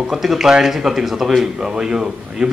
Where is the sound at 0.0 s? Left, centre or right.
Centre.